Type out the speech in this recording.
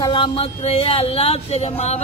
सलामत रहे अल्लाह तेरे माँ।